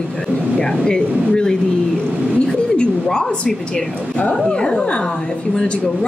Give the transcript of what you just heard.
Good. Yeah, it really, you could even do raw sweet potato. Oh. Yeah, if you wanted to go raw.